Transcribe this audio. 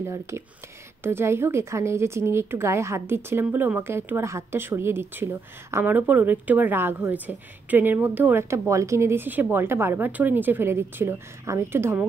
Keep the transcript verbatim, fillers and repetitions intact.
আর কি। তো যাই হোক, এখানে এই যে চিনির একটু গায়ে হাত দিচ্ছিলাম বলে আমাকে একটু আবার হাতটা সরিয়ে দিচ্ছিল। আমার ওপর ওর একটু আবার রাগ হয়েছে। ট্রেনের মধ্যে ওর একটা বল কিনে দিয়েছি, সে বলটা বারবার ছড়ে নিচে ফেলে দিচ্ছিল। আমি একটু ধমক।